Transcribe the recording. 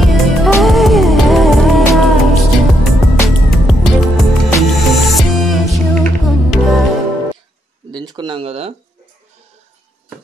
దించుకున్నాం కదా.